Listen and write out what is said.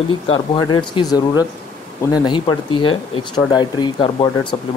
Carbohydrates की ज़रूरत उन्हें नहीं पड़ती है extra dietary carbohydrate supplement.